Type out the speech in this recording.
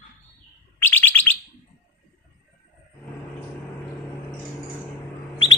(no speech)